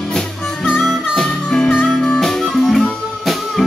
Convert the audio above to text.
(no speech)